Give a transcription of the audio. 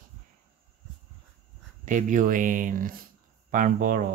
Debut in Farnborough.